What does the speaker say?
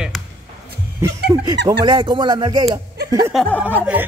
¿Cómo le hace? ¿Cómo la nalguea?